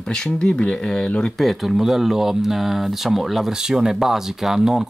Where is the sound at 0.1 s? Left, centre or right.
Centre.